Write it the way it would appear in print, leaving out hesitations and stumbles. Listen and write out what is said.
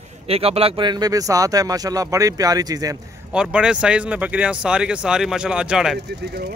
एक अबलग प्रिंट में भी साथ है माशाल्लाह, बड़ी प्यारी चीज़ें हैं और बड़े साइज़ में बकरियां सारी के सारी माशाल्लाह अजड़ है।